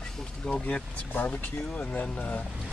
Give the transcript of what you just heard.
Supposed to go get barbecue and then.